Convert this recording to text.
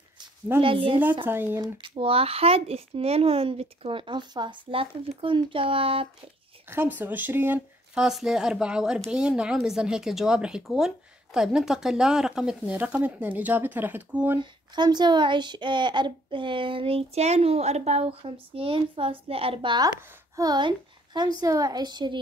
منزلتين. 1 2، هون بتكون فاصلة، فبيكون الجواب هيك 25.44. نعم، إذا هيك الجواب رح يكون. طيب ننتقل لرقم 2. رقم 2 إجابتها رح تكون 254.4. هون 25.